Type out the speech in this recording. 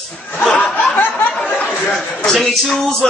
Jimmy Choo's.